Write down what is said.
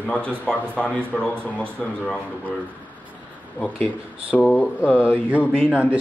Not just Pakistanis, but also Muslims around the world. Okay, so you've been on this.